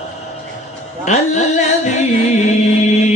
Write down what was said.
الذي।